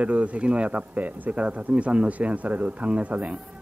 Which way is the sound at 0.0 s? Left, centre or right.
Right.